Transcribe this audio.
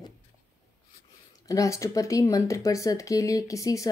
राष्ट्रपति मंत्रिपरिषद के लिए किसी